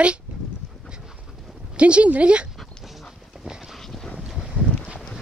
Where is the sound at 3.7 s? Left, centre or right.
Centre.